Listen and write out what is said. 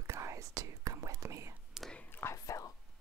Guys to come with me. I felt